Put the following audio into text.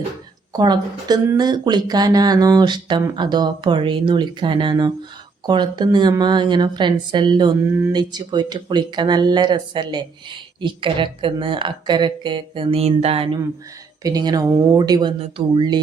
കുളത്തുനിന്ന് കുളിക്കാനാണോ ഇഷ്ടം, അതോ പുഴയിൽ നിന്ന് കുളിക്കാനാണോ? കുളത്തുനിന്ന് നമ്മ ഇങ്ങനെ ഫ്രണ്ട്സെല്ലാം ഒന്നിച്ച് പോയിട്ട് കുളിക്കാൻ നല്ല രസമല്ലേ? ഇക്കരക്കുന്ന് അക്കരക്കേക്ക് നീന്താനും പിന്നെ ഇങ്ങനെ ഓടി വന്ന് തുള്ളി.